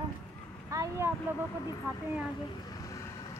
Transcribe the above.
आइए आप लोगों को दिखाते हैं आगे।